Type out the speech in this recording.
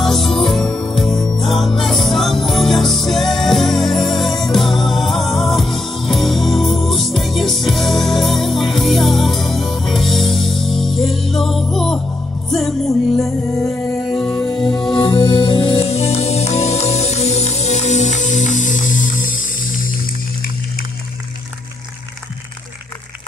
Σου τα μέσα μου για σένα, που στέκεσαι μακριά μου και λόγο δεν μου λες.